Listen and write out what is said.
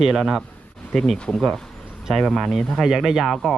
แล้วนะครับ เทคนิคผมก็ใช้ประมาณนี้ ถ้าใครอยากได้ยาวก็